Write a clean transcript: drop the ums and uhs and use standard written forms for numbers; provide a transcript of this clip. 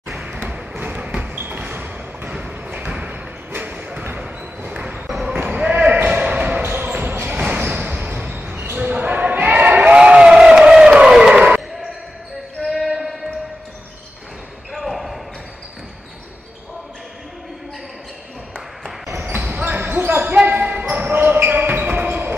Łukasz, jedź!